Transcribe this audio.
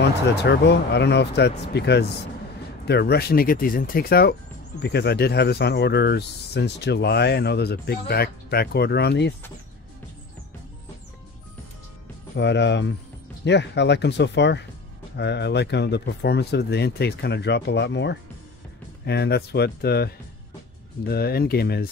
Onto the turbo. I don't know if that's because they're rushing to get these intakes out, because I did have this on order since July. I know there's a big back order on these. But yeah, I like them so far. I like the performance of the intakes kind of drop a lot more, and that's what the end game is.